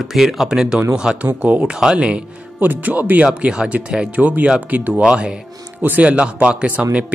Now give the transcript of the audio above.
फिर अपने दोनों हाथों को उठा लें और जो भी आपकी हाजत है, जो भी आपकी दुआ है, उसे अल्लाह पाक के सामने।